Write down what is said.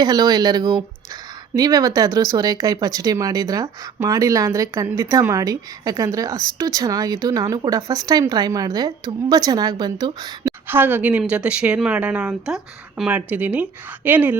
Hello ಎಲ್ಲರಿಗೂ. ನೀವ್ಯಾವತ್ತಾದರೂ ಸೋರೆಕಾಯಿ ಪಚಡಿ ಮಾಡಿದ್ರಾ? ಮಾಡಿಲ್ಲ ಅಂದರೆ ಖಂಡಿತ ಮಾಡಿ, ಯಾಕಂದರೆ ಅಷ್ಟು ಚೆನ್ನಾಗಿತ್ತು. ನಾನು ಕೂಡ first time try ಮಾಡಿದೆ, ತುಂಬ ಚೆನ್ನಾಗಿ ಬಂತು. ಹಾಗಾಗಿ ನಿಮ್ಮ ಜೊತೆ ಶೇರ್ ಮಾಡೋಣ ಅಂತ ಮಾಡ್ತಿದ್ದೀನಿ. ಏನಿಲ್ಲ.